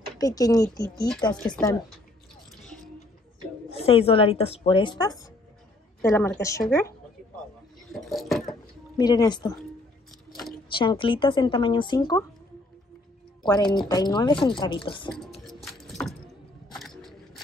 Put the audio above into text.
Pequeñititas que están 6 dolaritos por estas de la marca Sugar. Miren esto. Chanclitas en tamaño 5, 49 centavitos.